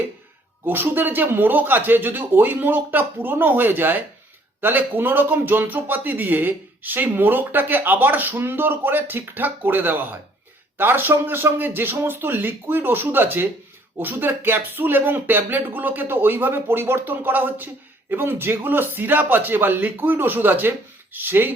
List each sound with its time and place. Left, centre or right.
0.6 s speech: right